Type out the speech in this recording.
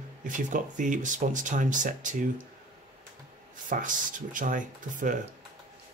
if you've got the response time set to fast, which I prefer.